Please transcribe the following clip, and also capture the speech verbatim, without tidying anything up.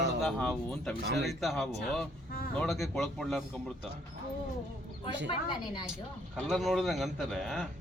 ಹಾವು ಅಂತ, ವಿಷರಹಿತ ಹಾವು ನೋಡಕ್ಕೆ ಕೊಳಕ್ ಪಡ್ಲ ಅನ್ಕೊಂಡ್ಬಿಡ್ತಾರ. ಕಲರ್ ನೋಡಿದ್ರೆ ಹಂಗಂತಾರೆ.